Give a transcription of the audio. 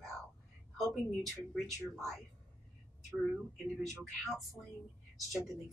About helping you to enrich your life through individual counseling, strengthening.